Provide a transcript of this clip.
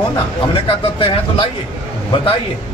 ना, हमने कहा तथ्य हैं तो लाइए, बताइए।